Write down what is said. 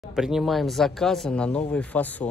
Принимаем заказы на новый фасон.